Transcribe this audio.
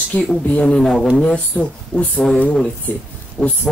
Ubijeni na ovom mjestu, u svojoj ulici, u